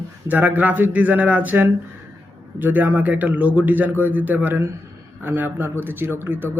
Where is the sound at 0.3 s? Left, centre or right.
Right.